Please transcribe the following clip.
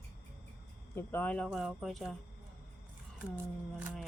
เรียบร้อยแล้วเราก็จะ มันไง